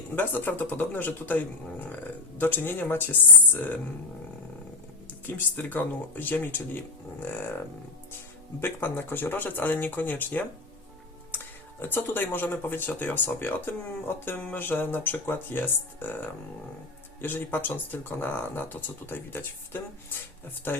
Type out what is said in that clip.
Bardzo prawdopodobne, że tutaj do czynienia macie z kimś z trygonu Ziemi, czyli byk, panna, koziorożec, ale niekoniecznie. Co tutaj możemy powiedzieć o tej osobie? O tym, że na przykład jest, jeżeli patrząc tylko na to, co tutaj widać w tej